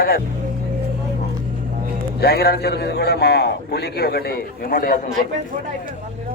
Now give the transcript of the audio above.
జాంగీరాని చేతుల మీద కూడా మా పులికి ఒకటి మెమోంటో చేయాల్సింది.